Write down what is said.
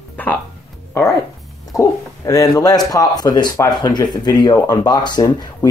Pop. All right, cool. And then the last pop for this 500th video unboxing, we